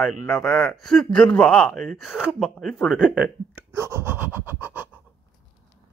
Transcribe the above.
Lover. Goodbye, my friend.